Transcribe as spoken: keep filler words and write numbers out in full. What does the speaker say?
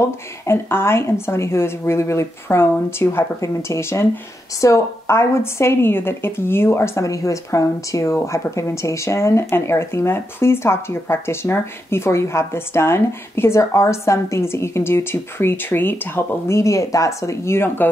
And I am somebody who is really, really prone to hyperpigmentation. So I would say to you that if you are somebody who is prone to hyperpigmentation and erythema, please talk to your practitioner before you have this done, because there are some things that you can do to pre-treat to help alleviate that so that you don't go